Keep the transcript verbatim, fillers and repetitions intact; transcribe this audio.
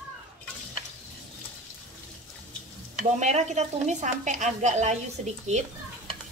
Bawang merah kita tumis sampai agak layu sedikit.